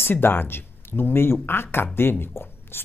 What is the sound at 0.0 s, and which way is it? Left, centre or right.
Speech, left.